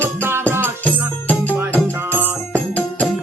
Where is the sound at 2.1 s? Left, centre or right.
Right.